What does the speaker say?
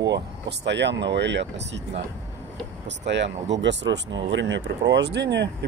Постоянного или относительно постоянного долгосрочного времяпрепровождения и